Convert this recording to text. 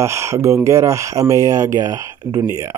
Gongera ameaga dunia.